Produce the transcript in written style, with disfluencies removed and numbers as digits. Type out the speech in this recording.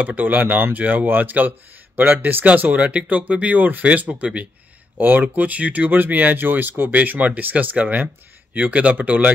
पटोला नाम जो है वो आजकल बड़ा डिस्कस हो रहा है टिकटॉक पे भी और फेसबुक पे भी, और कुछ यूट्यूबर्स भी हैं जो इसको बेशुमार डिस्कस कर रहे हैं। यूके दा पटोला।